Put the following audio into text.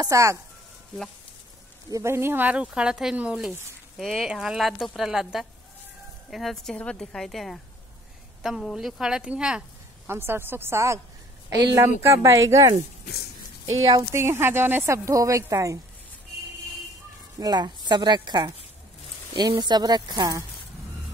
साग ला। ये बहनी हमारे उखाड़त है मूली। ए यहाँ लाद दो, ऊपर लाद दा। यहाँ तो चेहरा दिखाई दे है। तब मूली उखाड़त यहाँ हम सरसों के साग, ये लमका बैगन, ये आवती यहाँ जो है सब ढोवे के टाइम। ला सब रखा, ये में सब रखा।